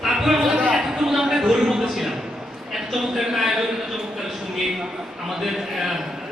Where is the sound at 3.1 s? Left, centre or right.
Centre.